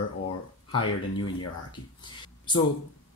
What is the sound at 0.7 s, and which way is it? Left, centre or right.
Speech, left.